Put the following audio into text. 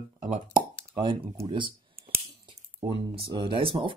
Einmal rein und gut ist. Und da ist mir